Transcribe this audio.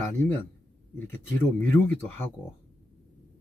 아니면 이렇게 뒤로 미루기도 하고.